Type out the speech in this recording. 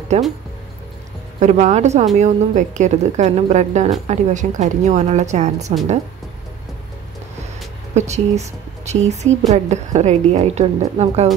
ഒരുപാട് സമയമൊന്നും വെക്കരുത്, കാരണം ബ്രെഡാണ് അടിവശം കരിഞ്ഞു പോകാനുള്ള ചാൻസ് ഉണ്ട്. ഇപ്പോൾ cheesy bread ready ആയിട്ടുണ്ട്. നമുക്കത്.